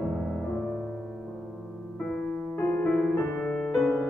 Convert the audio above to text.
(no speech)